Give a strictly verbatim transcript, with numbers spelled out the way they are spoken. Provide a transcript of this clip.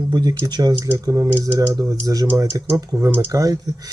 В будь-який час для економії заряду. От зажимаєте кнопку, вимикаєте.